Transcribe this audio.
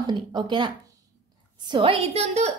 ಓಕೆನಾ? ಸೊ ಇದೊಂದು.